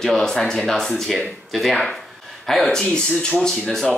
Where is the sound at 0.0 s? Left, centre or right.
Centre.